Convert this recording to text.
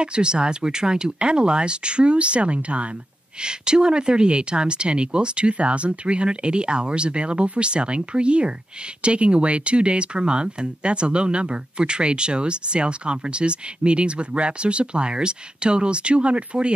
Exercise, we're trying to analyze true selling time. 238 times 10 equals 2,380 hours available for selling per year. Taking away 2 days per month, and that's a low number, for trade shows, sales conferences, meetings with reps or suppliers, totals 240.